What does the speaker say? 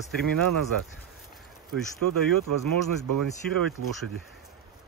Стремена назад. То есть, что дает возможность балансировать лошади.